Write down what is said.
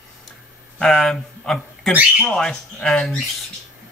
I'm going to try and